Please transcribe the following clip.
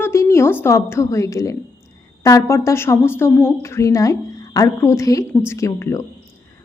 তিনিও স্তব্ধ হয়ে গেলেন। তারপর তার সমস্ত মুখ ঘৃণায় আর ক্রোধে কুঁচকে উঠল।